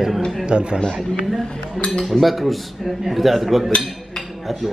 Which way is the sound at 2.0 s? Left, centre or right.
Centre.